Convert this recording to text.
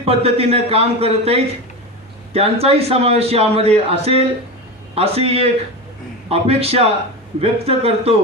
पद्धतीने काम करत आहेत, त्यांचाही समावेश यामध्ये असेल अशी एक अपेक्षा व्यक्त करतो.